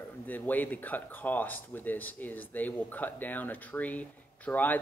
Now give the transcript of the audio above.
The way they cut cost with this is they will cut down a tree, dry